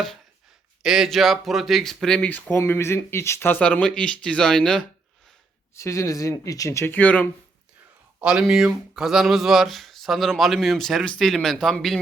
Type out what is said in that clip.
ECA Protex Premix kombimizin iç tasarımı, iç dizaynı sizin için çekiyorum. Alüminyum kazanımız var. Sanırım alüminyum servis değilim, ben tam bilmiyorum.